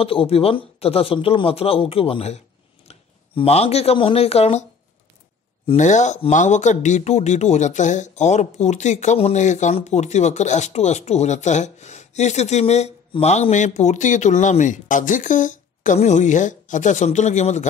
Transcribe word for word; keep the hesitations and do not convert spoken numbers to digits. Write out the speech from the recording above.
O P one तथा संतुलन मात्रा ओ क्यू वन है। मांग के कम होने के कारण नया मांग वक्र D to D to हो जाता है और पूर्ति कम होने के कारण पूर्ति वक्र S to S to हो जाता है। इस स्थिति में मांग में पूर्ति की तुलना में अधिक कमी हुई है, अतः संतुलन कीमत।